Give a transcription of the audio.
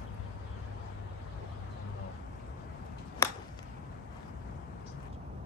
No.